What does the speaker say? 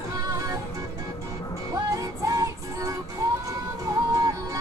What it takes to come.